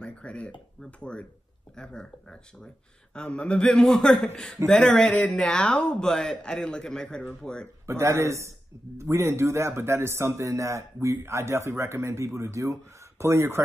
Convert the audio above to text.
My credit report ever, actually. I'm a bit more better at it now, but I didn't look at my credit report. But that is, we didn't do that, but that is something that I definitely recommend people to do. Pulling your credit.